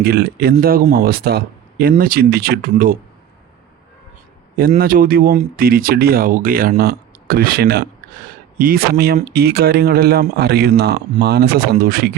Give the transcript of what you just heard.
എന്താകും അവസ്ഥ എന്ന് ചിന്തിച്ചിട്ടുണ്ടോ എന്ന ചോദ്യവും തിരിച്ചടിയാവുകയാണ് കൃഷിന്. ഈ സമയം ഈ കാര്യങ്ങളെല്ലാം അറിയുന്ന മാനസ സന്തോഷിക്കുന്നു.